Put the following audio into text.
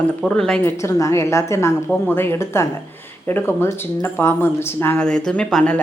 அந்த பொருளெல்லாம் இங்கே வச்சுருந்தாங்க. எல்லாத்தையும் நாங்கள் போகும்போதே எடுத்தாங்க. எடுக்கும்போது சின்ன பாம்பு இருந்துச்சு. நாங்கள் அதை எதுவுமே பண்ணலை.